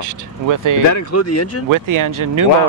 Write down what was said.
With a Did that include the engine? With the engine, new